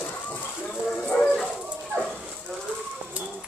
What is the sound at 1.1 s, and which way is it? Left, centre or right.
Dog, left.